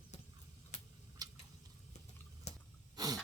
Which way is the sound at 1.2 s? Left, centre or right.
Centre.